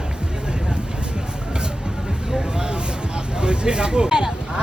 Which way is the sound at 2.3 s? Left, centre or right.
Centre.